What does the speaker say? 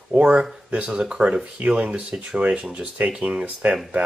Or this is a card of healing the situation, just taking a step back.